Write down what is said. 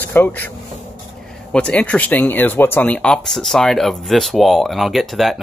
Coach. What's interesting is what's on the opposite side of this wall, and I'll get to that in